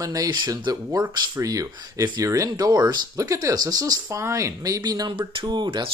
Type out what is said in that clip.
Illumination that works for you. If you're indoors, look at this. This is fine. Maybe number 2. That's